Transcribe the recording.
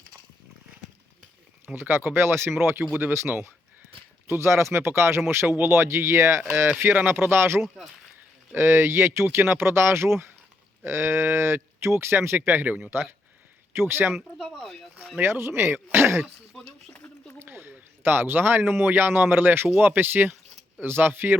Ось така кобила 7 років буде весною. Тут зараз ми покажемо, що у Володі є фіра на продажу, є тюки на продажу. Тюк 75 гривень, так? Тюк 7. Я продавав, я знаю. Ну я розумію. Дзвонив, що будемо договорюватися. Так, в загальному я номер лишу в описі. За фіру.